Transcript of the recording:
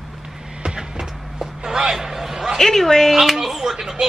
Right. Anyways. I don't know who working the